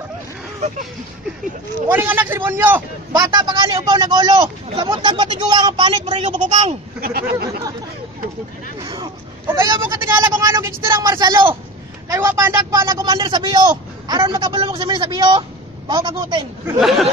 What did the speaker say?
Muning anak sa demonyo, bata pa gani upaw nagolo. Samot nagbatiguwa ang panit mo rin yung bakukang. O kayo mo katingala kung anong gangster ang Marcelo. Kay wa pandak pa na commander sa BO. Aron makabulong sa sa BO, baho kagutin.